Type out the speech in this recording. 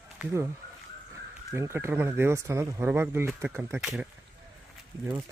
ಇದು ವೆಂಕಟರಮಣ ದೇವಸ್ಥಾನದ ಹೊರಭಾಗದಲ್ಲಿರ್ತಕ್ಕಂಥ ಕೆರೆ. ದೇವಸ್ಥಾನ.